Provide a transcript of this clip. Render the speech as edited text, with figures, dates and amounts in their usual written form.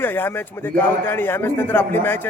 ह्या मॅचमध्ये काय होतं आणि ह्या मॅच नंतर आपली मॅच.